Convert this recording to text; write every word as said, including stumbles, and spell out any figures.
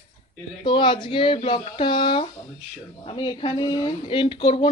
তো আজকের ব্লগটা আমি এখানে এন্ড করব।